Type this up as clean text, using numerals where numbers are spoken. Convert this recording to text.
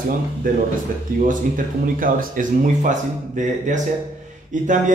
De los respectivos intercomunicadores es muy fácil de hacer y también.